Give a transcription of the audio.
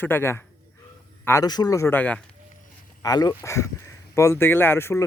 টাকা, আরও 1600 টাকা আলু বলতে গেলে আরও 16।